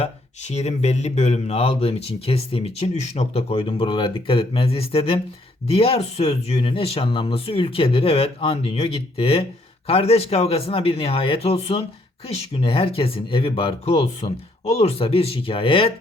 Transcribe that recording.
Şiirin belli bölümünü aldığım için, kestiğim için 3 nokta koydum. Buralara dikkat etmenizi istedim. Diyar sözcüğünün eş anlamlısı ülkedir. Evet, Andinho gitti. Kardeş kavgasına bir nihayet olsun. Kış günü herkesin evi barkı olsun. Olursa bir şikayet.